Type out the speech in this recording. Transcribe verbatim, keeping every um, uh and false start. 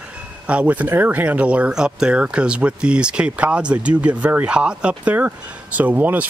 uh, with an air handler up there, because with these Cape Cods, they do get very hot up there. So one is